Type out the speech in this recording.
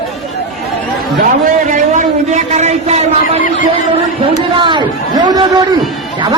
जावई रविवार उद्या करायचा आहे. मामांनी सोय करून ठेवली नाही. येऊ दे जोडी.